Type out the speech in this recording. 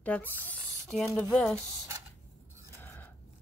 That's the end of this.